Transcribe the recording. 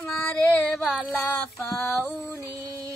আমারে বালা পাওনি।